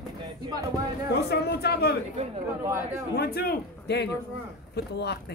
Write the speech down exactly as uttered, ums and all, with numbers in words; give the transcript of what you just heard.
He about to wear it down. Throw something on top of it. He about to wear it down. One, two. Daniel, put the lock thing.